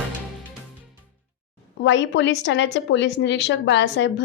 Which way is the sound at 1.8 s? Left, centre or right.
Left.